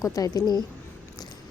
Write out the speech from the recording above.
ಹಾಕೋತಾ ಇದ್ದೀನಿ.